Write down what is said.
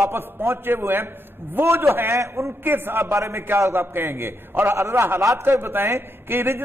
वापस पहुंचे हुए हैं, वो जो हैं उनके बारे में क्या आप कहेंगे? और हालात का भी बताएं कि।